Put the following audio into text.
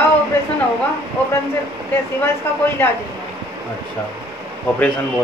Operation होगा, operation के सिवा इसका कोई इलाज नहीं है। अच्छा, ऑपरेशन।